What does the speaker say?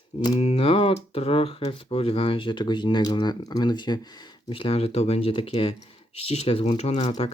No, trochę spodziewałem się czegoś innego, a mianowicie myślałem, że to będzie takie ściśle złączone, a tak.